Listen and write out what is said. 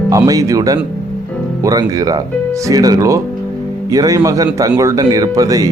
அமைதியுடன் உறங்குகிறார். சீடர்களோ இறைமகன் தங்களுடன் இருப்பதை